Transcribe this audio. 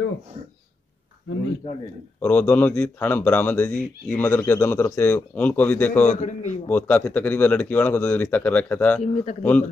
और वो दोनों जी थाना बरामद है जी। ये मतलब कि दोनों तरफ से उनको भी देखो बहुत काफी तकरीब है लड़की वालों को जो रिश्ता कर रखा था उन।